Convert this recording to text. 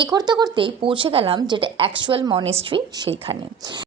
এই করতে করতেই পৌঁছে গেলাম যেটা অ্যাকচুয়াল মনেস্ট্রি সেইখানে।